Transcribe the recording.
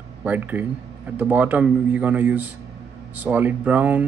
White green. At the bottom we're gonna use solid brown.